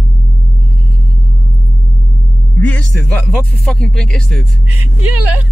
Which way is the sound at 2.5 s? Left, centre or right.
Centre.